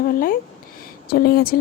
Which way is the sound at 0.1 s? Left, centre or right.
Left.